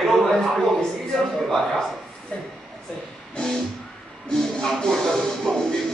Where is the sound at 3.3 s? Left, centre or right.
Centre.